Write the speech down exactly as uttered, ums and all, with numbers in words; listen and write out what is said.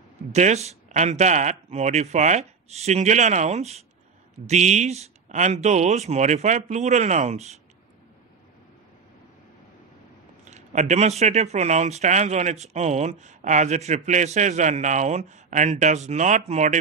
This and that modify singular nouns. These and those modify plural nouns. A demonstrative pronoun stands on its own as it replaces a noun and does not modify.